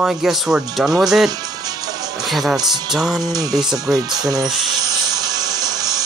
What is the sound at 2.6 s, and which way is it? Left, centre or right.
Speech, centre.